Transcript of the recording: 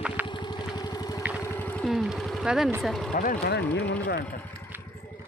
పదండి సార్. పదండి పదండి, మీరు ముందుగా అంటారు.